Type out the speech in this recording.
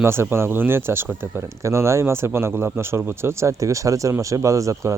মাছের পোনাগুলো নিয়ে চাষ করতে পারেন। কেননা এই মাছের পোনাগুলো আপনার সর্বোচ্চ 4 থেকে 4.5 মাসে বাজারজাত করা।